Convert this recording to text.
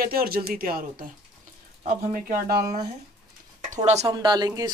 और जल्दी तैयार होता है। अब हमें क्या डालना है, थोड़ा सा हम डालेंगे।